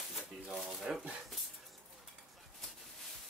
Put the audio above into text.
Get these all out.